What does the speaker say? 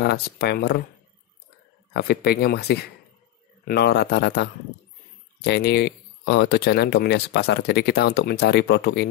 Spammer, feedbacknya masih 0 rata-rata. Ya, ini tujuannya dominasi pasar. Jadi kita untuk mencari produk ini.